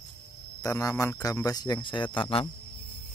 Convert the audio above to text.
Tanaman gambas yang saya tanam.